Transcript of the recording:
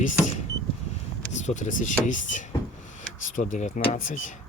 136, 119.